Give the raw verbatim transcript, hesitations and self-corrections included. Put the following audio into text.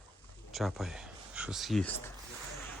Чапає, щось їсть.